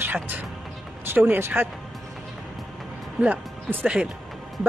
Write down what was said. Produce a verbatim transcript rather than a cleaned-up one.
أشحت؟ تشتوني أشحت؟ لا، مستحيل.